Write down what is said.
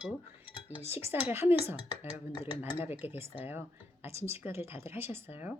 이 식사를 하면서 여러분들을 만나 뵙게 됐어요. 아침 식사를 다들 하셨어요?